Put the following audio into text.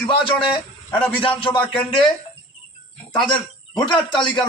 নির্বাচনে একটা বিধানসভা কেন্দ্রে তাদের ভোটার তালিকার।